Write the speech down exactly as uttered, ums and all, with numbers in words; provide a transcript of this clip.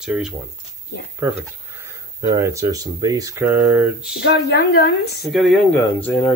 Series one. Yeah. Perfect. All right, so there's some base cards. We got Young Guns. We got a Young Guns, and our